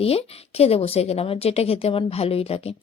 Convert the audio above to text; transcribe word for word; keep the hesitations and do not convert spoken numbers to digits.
দিয়ে খেতে বসে গেলাম, আর যেটা খেতে আমার ভালোই লাগে।